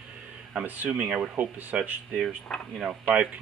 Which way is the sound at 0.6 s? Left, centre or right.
Right.